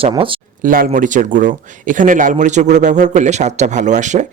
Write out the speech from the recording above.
চামচ লাল মরিচের গুঁড়ো। এখানে লাল মরিচের গুঁড়ো ব্যবহার করলে স্বাদটা ভালো আসে।